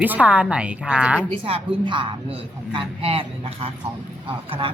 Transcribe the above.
วิชาไหนคะ ก็จะเป็นวิชาพื้นฐานเลยของการแพทย์เลยนะคะ ของคณะ